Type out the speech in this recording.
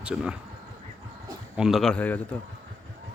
হচ্ছে না, অন্ধকার হয়ে গেছে তো।